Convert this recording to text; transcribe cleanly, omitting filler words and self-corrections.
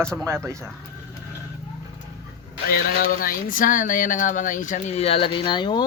Asa mo kaya to isa? Ayan na nga mga insan, ayan na nga mga insan, nilalagay na yung